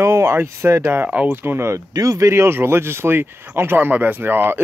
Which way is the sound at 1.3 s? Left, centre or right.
Right.